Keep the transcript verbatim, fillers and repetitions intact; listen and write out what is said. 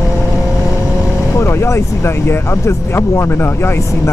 Hold on, y'all ain't seen nothing yet. I'm just, I'm warming up. Y'all ain't seen nothing.